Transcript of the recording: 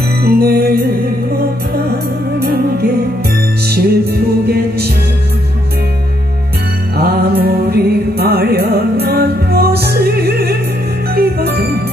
늙어가는 게 슬프겠지. 아무리 화려한 옷을 입어도.